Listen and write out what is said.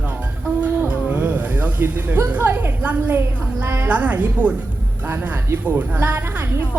เออ เอออันนี้ต้องคิดนิดนึง เพิ่งเคยเห็นลังเลครั้งแรก ร้านอาหารญี่ปุ่น ร้านอาหารญี่ปุ่น ร้านอาหารญี่ปุ่น